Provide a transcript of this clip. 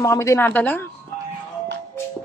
Mo kami dinadala.